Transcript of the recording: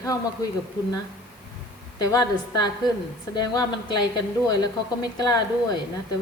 เข้ามาคุยกับคุณนะ แต่ว่า The Star ขึ้น แสดงว่ามันไกลกันด้วย แล้วเขาก็ไม่กล้าด้วยนะแต่